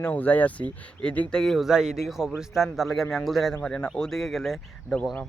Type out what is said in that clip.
হুজাই আছি, এদিক থেকে হুজাই, এদিকে কবরস্থান, তার লাগে আমি আঙ্গুল দেখাইতে পারি না। ওদিকে গেলে ডবকা।